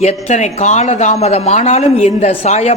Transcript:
எத்தனை காலதாமதமானாலும் இந்த சாய.